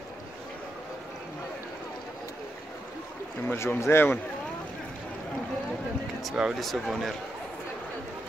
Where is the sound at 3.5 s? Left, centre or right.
Left.